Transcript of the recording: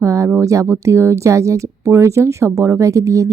আরও যাবতীয় যা যা প্রয়োজন সব বড় ব্যাগে নিয়ে।